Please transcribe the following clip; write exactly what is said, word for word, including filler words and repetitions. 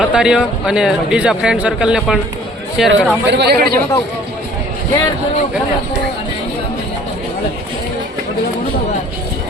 મળતા રહ્યો અને બીજા ફ્રેન્ડ સર્કલને પણ શેર કરો. શેર કરો, ફોલો કરો અને.